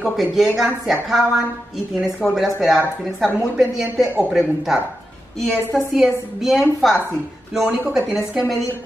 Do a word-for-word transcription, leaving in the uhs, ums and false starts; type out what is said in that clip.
Que llegan, se acaban y tienes que volver a esperar. Tienes que estar muy pendiente o preguntar. Y esta sí es bien fácil. Lo único que tienes que medir.